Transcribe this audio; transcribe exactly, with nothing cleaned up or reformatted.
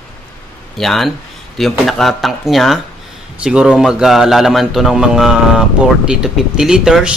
Yan. Ito yung pinaka-tank niya. Siguro maglalaman to ng mga forty to fifty liters.